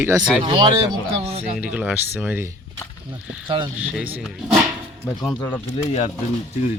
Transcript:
ঠিক আছে, চিংড়িগুলো আসছে মাইরি, সেই চিংড়ি। ভাই কন্ট্রাটা তুলে আর চিংড়ি।